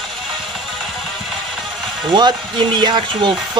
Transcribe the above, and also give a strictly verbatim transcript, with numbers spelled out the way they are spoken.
What in the actual